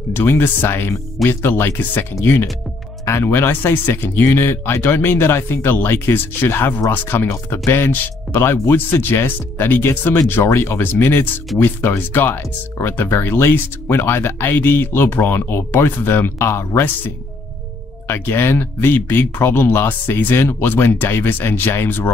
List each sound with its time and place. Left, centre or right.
0.1 s speech: left